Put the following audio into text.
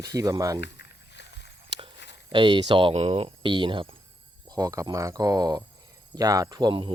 ที่ประมาณ 2 ปีนะครับ พอกลับมาก็ หญ้าท่วมหั